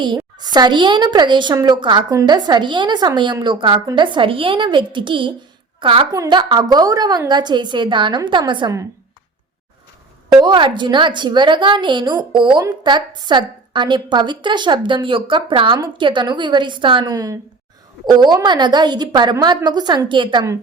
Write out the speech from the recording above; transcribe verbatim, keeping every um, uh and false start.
సరి అయిన ప్రదేశంలో కాకుండా, సరి అయిన సమయంలో కాకుండా, సరి అయిన వ్యక్తికి కాకుండా అగౌరవంగా చేసే దానం తమసం. ఓ అర్జున, చివరగా నేను ఓం తత్ సత్ అనే పవిత్ర శబ్దం యొక్క ప్రాముఖ్యతను వివరిస్తాను. ఓం అనగా ఇది పరమాత్మకు సంకేతం.